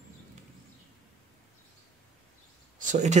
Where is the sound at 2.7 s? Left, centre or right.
Right.